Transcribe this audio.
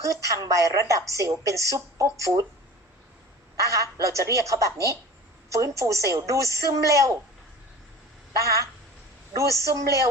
พืชทางใบระดับเซลล์เป็น superfood นะคะ เราจะเรียกเขาแบบนี้ ฟื้นฟูเซลล์ดูดซึมเร็ว นะคะ ดูดซึมเร็ว